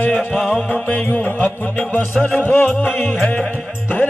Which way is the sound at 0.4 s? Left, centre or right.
Centre.